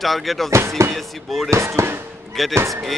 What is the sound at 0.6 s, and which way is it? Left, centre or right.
Music, right.